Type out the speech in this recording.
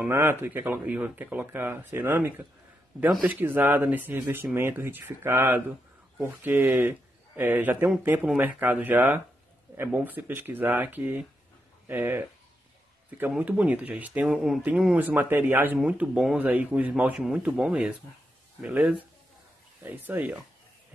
E quer colocar cerâmica, dê uma pesquisada nesse revestimento retificado, porque já tem um tempo no mercado já. É bom você pesquisar que fica muito bonito, gente. Tem uns materiais muito bons aí, com esmalte muito bom mesmo. Beleza? É isso aí, ó.